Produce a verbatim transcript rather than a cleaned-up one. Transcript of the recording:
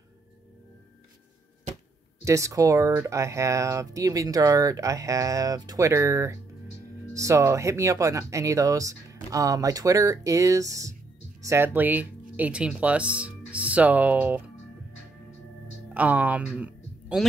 Discord, I have DeviantArt, I have Twitter. So hit me up on any of those. Um, my Twitter is sadly eighteen plus, so um, only